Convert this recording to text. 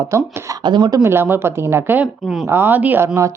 பார்த்தோம். அது மட்டும் இல்லாமல் பார்த்தீங்கன்னாக்க ஆதி.